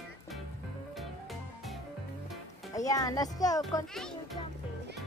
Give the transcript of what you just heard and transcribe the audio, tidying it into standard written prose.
Ayan, let's go. Continue jumping.